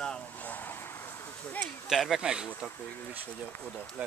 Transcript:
Tervek megvoltak végül is, hogy oda.